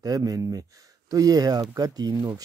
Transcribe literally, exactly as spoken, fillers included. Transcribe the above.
है मेन में। तो ये है आपका तीन ऑप्शन।